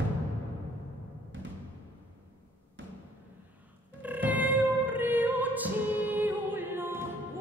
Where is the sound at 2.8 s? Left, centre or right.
Right.